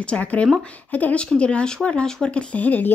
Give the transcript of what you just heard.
تاع كريمة. هذا علاش كندير ال hachoir، ال hachoir كتسهل عليا.